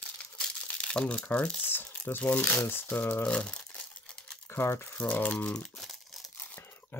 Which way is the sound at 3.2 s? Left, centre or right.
Centre.